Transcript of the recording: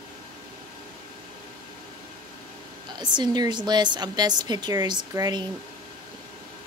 Schindler's List, Best Picture is Granny.